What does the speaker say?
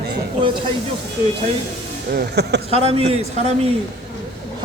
속도의 차이죠, 속도의 차이. 사람이.